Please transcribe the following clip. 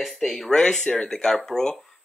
Este eraser de CarPro.